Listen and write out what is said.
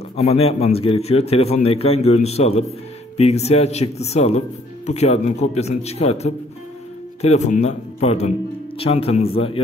Ama ne yapmanız gerekiyor? Telefonun ekran görüntüsü alıp, bilgisayar çıktısı alıp, bu kağıdın kopyasını çıkartıp telefonuna, pardon, çantanıza.